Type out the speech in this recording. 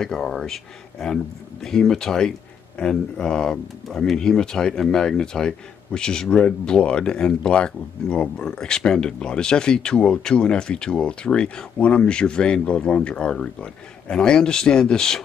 Ours, and hematite and hematite and magnetite, which is red blood and black, well, expanded blood. It's Fe2O2 and Fe2O3. One of them is your vein blood, one of them is your artery blood. And I understand this.